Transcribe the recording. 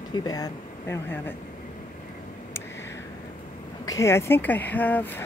Too bad. They don't have it. Okay, I think I have